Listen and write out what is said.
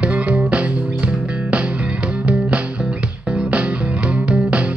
(no speech)